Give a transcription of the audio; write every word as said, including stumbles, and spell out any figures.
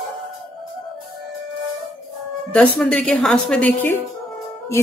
दस मंदिर के हाथ में देखिए ये।